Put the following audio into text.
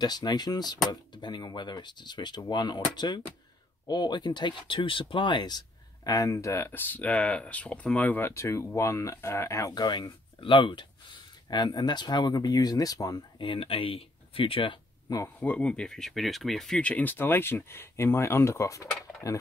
Destinations, depending on whether it's to switch to one or two, or it can take two supplies and swap them over to one outgoing load. And that's how we're going to be using this one in a future, well, it won't be a future video, it's going to be a future installation in my Undercroft. And